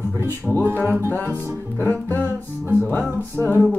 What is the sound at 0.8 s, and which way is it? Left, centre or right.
Music, left.